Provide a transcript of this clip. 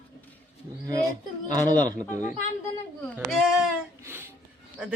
এখনো জানাস না তুই।